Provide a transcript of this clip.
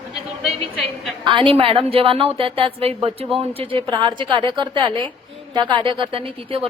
म्हणजे दुर्दैवीच आहे. आणि मॅडम जेव्हा नव्हत्या त्याच वेळी बच्चू भाऊंचे जे प्रहारचे कार्यकर्ते आले, त्या कार्यकर्त्यांनी तिथे.